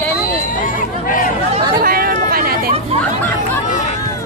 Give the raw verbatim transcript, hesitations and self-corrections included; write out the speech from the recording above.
Jenny. Tama naman mukha natin.